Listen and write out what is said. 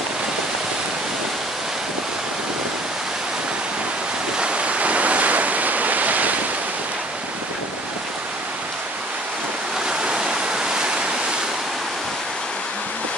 (no speech)